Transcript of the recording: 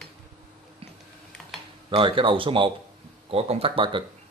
Rồi cái đầu số 1 của công tắc ba cực.